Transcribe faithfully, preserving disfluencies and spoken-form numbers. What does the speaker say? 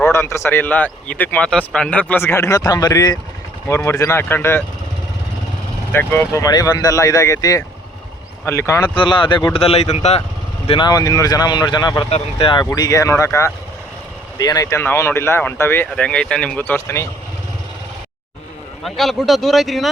Road ಅಂತ ಸರಿ ಇಲ್ಲ. ಇದಕ್ಕೆ ಮಾತ್ರ ಸ್ಪ್ಲೆಂಡರ್ ಪ್ಲಸ್ ಗಾಡಿನ ತಗೊಂಬರ್ರಿ, ಮೂರು ಮೂರು ಜನ ಹಾಕೊಂಡು. ತೆಗ್ಗು ಒಬ್ರು ಮಳೆ ಬಂದೆಲ್ಲ ಇದಾಗೈತಿ. ಅಲ್ಲಿ ಕಾಣುತ್ತಲ್ಲ, ಅದೇ ಗುಡ್ಡದಲ್ಲ ಐತಂತ. ದಿನ ಒಂದು ಇನ್ನೂರು ಜನ ಮುನ್ನೂರು ಜನ ಬರ್ತಾರಂತೆ ಆ ಗುಡಿಗೆ ನೋಡಕ. ಅದೇನೈತೆ ಅಂತ ನಾವು ನೋಡಿಲ್ಲ, ಹೊಂಟವಿ. ಅದು ಹೆಂಗೈತೆ ನಿಮ್ಗೂ ತೋರಿಸ್ತೀನಿ. ಅಂಕಲ್, ಗುಡ್ಡ ದೂರ ಐತ್ರಿ.